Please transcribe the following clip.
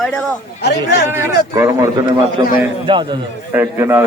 করমর্দনের মাধ্যমে একজন।